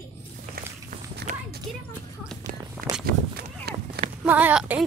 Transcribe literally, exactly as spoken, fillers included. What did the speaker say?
Run, get in my car. Come here. Maya.